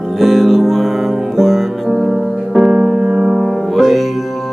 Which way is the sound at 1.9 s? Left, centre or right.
Centre.